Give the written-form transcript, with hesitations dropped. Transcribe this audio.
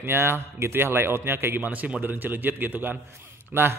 Gitu ya, layoutnya kayak gimana sih Modern Cilejit gitu kan. Nah,